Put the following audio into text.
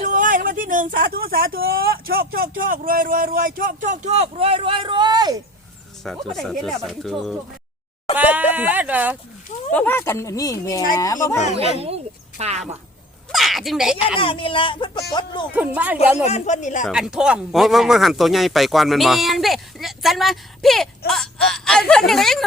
รวยรางวัลที่หนึ่งสาธุสาธุโชคโชคโชครวยรวยรวยโชคโชคโชครวยรวยรวย สาธุสาธุสาธุ ป้าดบ่พากันนี่แหมบ่พากันป่าบ่บ้าจังได อัน ยานานี่ละเพิ่นปรากฏลูก ขึ้นมาเหลียวเงิน เพิ่นนี่ละ ครับ อันทอง อ๋อมาหันตัวใหญ่ไปก่อนแมันบ่ แม่นพี่ฉันว่าพี่เพิ่นนี่ก็ยัง